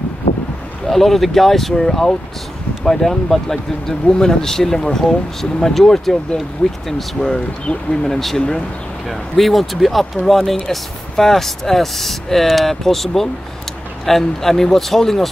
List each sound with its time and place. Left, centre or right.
0.8 s speech: centre
7.2 s speech: left
7.9 s speech: centre
8.4 s speech: left
9.4 s speech: centre